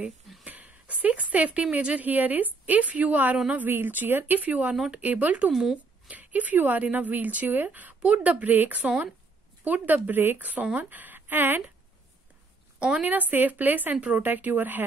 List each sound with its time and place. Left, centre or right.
0.5 s speech: right
2.0 s speech: right
3.6 s speech: right
5.5 s speech: centre
6.0 s speech: right
12.7 s a woman's voice: right
13.1 s speech: right